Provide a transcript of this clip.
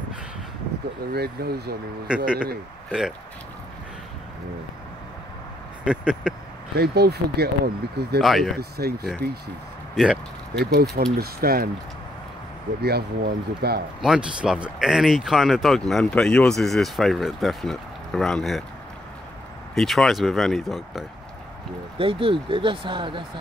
He's got the red nose on him as well, isn't he? Yeah. Yeah. They both will get on because they're both the same species. Yeah. They both understand what the other one's about. Mine just loves any kind of dog, man, but yours is his favourite, definite, around here. He tries with any dog, though. Yeah, they do. That's how.